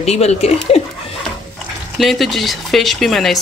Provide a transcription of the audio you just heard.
बल्कि नहीं तो फ़िश भी मैंने।